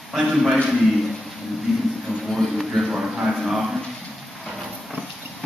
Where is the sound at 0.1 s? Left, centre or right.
Centre.